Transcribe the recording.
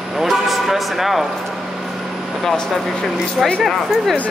I want you stressing out about stuff you shouldn't be stressing out. Why you got scissors?